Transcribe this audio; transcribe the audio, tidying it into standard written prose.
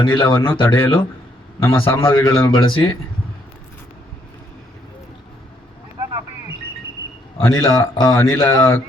ಅನಿಲವನ್ನು ತಡೆಯಲು ನಮ್ಮ ಸಾಮಗ್ರಿಗಳನ್ನು ಬಳಸಿ ಅನಿಲ.